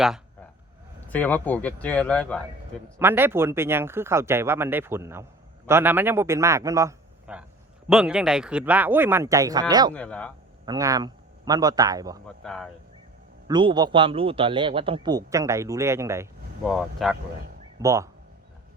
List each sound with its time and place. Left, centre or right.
1.0 s speech: centre
3.0 s a man's voice: centre
9.9 s speech: centre
10.7 s a man's voice: centre
12.4 s speech: centre
13.5 s a man's voice: centre
16.6 s speech: centre
17.7 s a man's voice: centre